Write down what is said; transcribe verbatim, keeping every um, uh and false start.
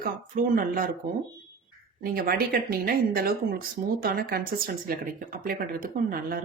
அவ்வளோ நல்லாயிருக்கும். நீங்கள் வடிகட்டினீங்கன்னா இந்த அளவுக்கு உங்களுக்கு ஸ்மூத்தான கன்சிஸ்டன்சியில் கிடைக்கும். அப்ளை பண்ணுறதுக்கும் நல்லா.